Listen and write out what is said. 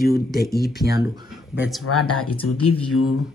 You the ePiano, but rather it will give you